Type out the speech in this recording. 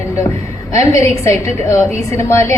And I am very excited. ಈ ಸಿನಿಮಾಲಿ.